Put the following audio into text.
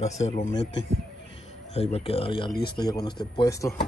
Hacerlo mete. Ahí va a quedar ya listo ya cuando esté puesto.